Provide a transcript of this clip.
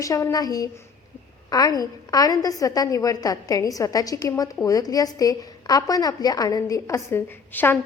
नाही आणि आनंद स्वतः निवडतात. त्यांनी स्वतःची किंमत ओळखली असते. आपण आपल्या आनंदी असेल शांत.